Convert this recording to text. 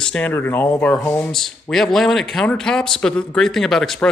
Standard in all of our homes. We have laminate countertops, but the great thing about